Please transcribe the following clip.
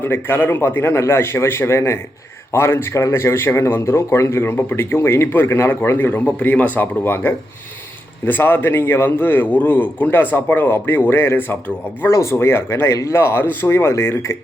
அதனுடைய கலரும் பார்த்தீங்கன்னா நல்லா செவ செவேன்னு ஆரஞ்சு கலரில் செவ செவேன்னு வந்துடும். குழந்தைகளுக்கு ரொம்ப பிடிக்கும். இனிப்பு இருக்கனால குழந்தைகள் ரொம்ப பிரியமாக சாப்பிடுவாங்க. இந்த சாதத்தை நீங்கள் வந்து ஒரு குண்டா சாப்பாடு அப்படியே ஒரே இலையை சாப்பிட்ருவோம். அவ்வளோ சுவையாக இருக்கும். ஏன்னா எல்லா அறுசுவையும் அதில் இருக்குது.